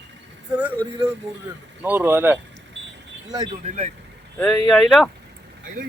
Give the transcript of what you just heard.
Mixer ഒരു kilo 100 രൂപയുണ്ട്. 100 രൂപ അല്ലേ? എല്ലാ ഐറ്റം ഉണ്ട്, എല്ലാ ഐറ്റം. ഈ അയില? അതിന്.